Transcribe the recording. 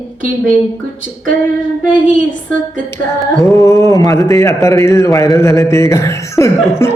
कि मैं कुछ कर नहीं सकता. हो, माझं ते आता रील व्हायरल झालं ते.